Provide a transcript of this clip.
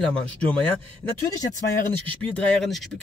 Stürmer, ja. Natürlich, der hat 2 Jahre nicht gespielt, 3 Jahre nicht gespielt.